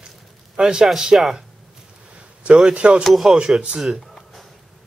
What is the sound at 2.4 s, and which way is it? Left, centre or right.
Speech, centre.